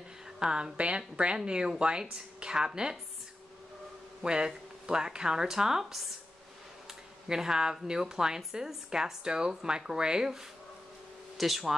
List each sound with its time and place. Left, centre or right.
0.4 s a woman's voice: centre
4.2 s a woman's voice: centre
7.2 s a woman's voice: centre